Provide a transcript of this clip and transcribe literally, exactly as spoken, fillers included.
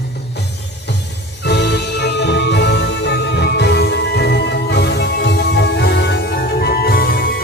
(no speech)